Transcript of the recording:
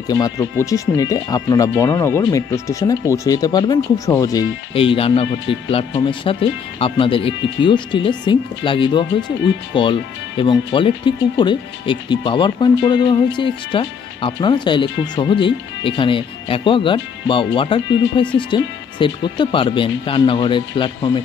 থেকে মাত্র 25 মিনিটে আপনারা বরানগর মেট্রো স্টেশনে পৌঁছে যেতে পারবেন খুব সহজেই। এই রান্নাঘরটির প্ল্যাটফর্মের সাথে আপনাদের একটি পিওর স্টিলের সিঙ্ক লাগিয়ে দেওয়া হয়েছে উইথ কল, এবং কলের ঠিক উপরে একটি পাওয়ার পয়েন্ট করে দেওয়া হয়েছে এক্সট্রা। আপনারা চাইলে খুব সহজেই এখানে অ্যাকোয়াগার্ড বা water purify system set করতে পারবেন। রান্নাঘরের প্ল্যাটফর্মের।